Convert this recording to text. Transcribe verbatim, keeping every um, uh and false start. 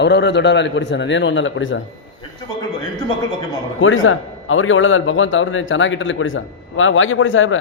ಅವರವರೇ ದೊಡ್ಡವರಲ್ಲಿ ಕೊಡಿ ಸರ್, ನಾನೇನು ಅನ್ನಲ್ಲ, ಕೊಡಿ ಸರ್. ಹೆಂಡತಿ ಮಕ್ಕಳು ಹೆಂಡತಿ ಮಕ್ಕಳ ಬಗ್ಗೆ ಮಾತಾಡ. ಕೊಡಿ ಸರ್, ಅವ್ರಿಗೆ ಒಳ್ಳೇದಲ್ಲ, ಭಗವಂತ ಅವ್ರನ್ನೇ ಚೆನ್ನಾಗಿಟ್ಟಲ್ಲಿ ಕೊಡಿ ಸರ್. ವಾ- ವಾಗಿ ಕೊಡಿ ಸಾಹೇಬ್ರೆ.